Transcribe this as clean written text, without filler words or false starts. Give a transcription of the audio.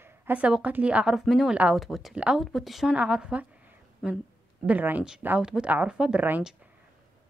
هسه بقت لي اعرف منو ال output. ال output شلون أعرفه؟ من بال range. ال output أعرفه بال range.